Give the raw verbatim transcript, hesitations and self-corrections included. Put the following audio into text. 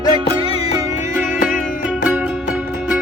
দেখি।